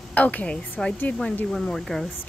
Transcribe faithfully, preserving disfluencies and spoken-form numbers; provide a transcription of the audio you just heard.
Okay, so I did want to do one more ghost.